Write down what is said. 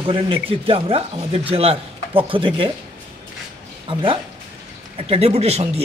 নেতৃত্বে আমরা আমাদের জেলার পক্ষ থেকে আমরা একটা ডেপুটেশন দিয়ে।